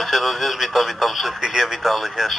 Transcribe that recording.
Cię również witam, witam wszystkich niewitanych jeszcze.